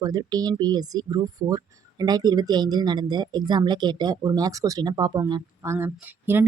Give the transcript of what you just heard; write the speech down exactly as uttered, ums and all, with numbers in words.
போகிறது TNPSC group four ரெண்டாயிரத்தி இருபத்தி ஐந்தில் நடந்த எக்ஸாமில் கேட்ட ஒரு மேக்ஸ் கொஸ்டினை பார்ப்போங்க வாங்க. இரண்டு.